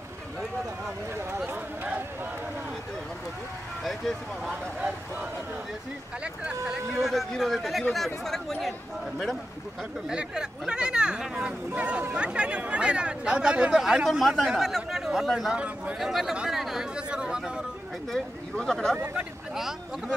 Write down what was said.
అయితే ఏమనుకోవద్దు, దయచేసి మా మాట కంటిన్యూ చేసి ఈ రోజైతే మేడం ఇప్పుడు కలెక్టర్ కాదు, ఆయనతో మాట్లాడినా అయితే ఈ రోజు అక్కడ.